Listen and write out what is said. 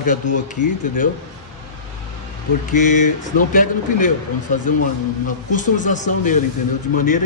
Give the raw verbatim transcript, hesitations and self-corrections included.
Carregador aqui, entendeu? Porque senão pega no pneu. Vamos fazer uma, uma customização nele, entendeu? De maneira